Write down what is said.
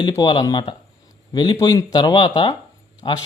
వెళ్ళిపోవాలన్నమాట. వెళ్ళిపోయిన తర్వాత ఆ